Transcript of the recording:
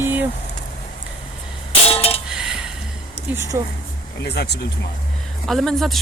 І що? Не знаю, чи будемо тримати. Але ми не знати,